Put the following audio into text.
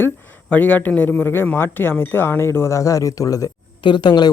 வழிகாட்டு நெறிமுறைகளை மாற்றி அமைத்து ஆணையிடுவதாக அறிவித்துள்ளது. திருத்தங்களை.